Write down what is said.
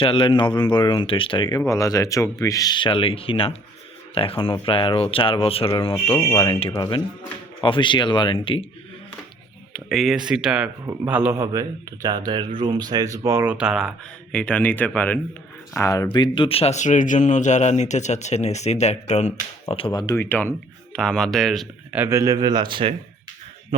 সালের নভেম্বরের 29 তারিখে, বলা যায় 24 সালে কিনা। তা এখনও প্রায় আরও 4 বছরের মতো ওয়ারেন্টি পাবেন, অফিসিয়াল ওয়ারেন্টি। তো এই এসিটা খুব ভালো হবে। তো যাদের রুম সাইজ বড় তারা এটা নিতে পারেন। আর বিদ্যুৎ সাশ্রয়ের জন্য যারা নিতে চাচ্ছেন এসি 1.5 টন অথবা 2 টন, তো আমাদের অ্যাভেলেবেল আছে।